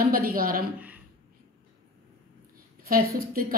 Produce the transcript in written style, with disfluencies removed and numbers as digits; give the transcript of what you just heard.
Silappatikaram. Fifth.